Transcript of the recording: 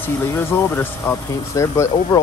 There's a little bit of paints there, but overall